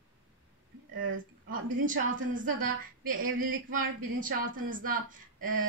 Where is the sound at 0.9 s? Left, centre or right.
Right.